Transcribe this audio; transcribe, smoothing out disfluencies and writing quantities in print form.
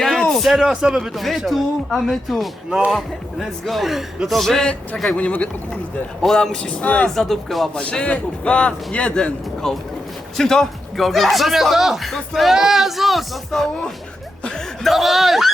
Cztery osoby by to musiały. Wy tu, a my tu. No. Let's go. Gotowy? Trzy, czekaj, bo nie mogę, o kurde. Ola, musisz tutaj za dupkę łapać. 3, 2, 1. Go. Czym to? Go, go. Trzymaj to! Do stołu! Jezus! Do stołu! Dawaj!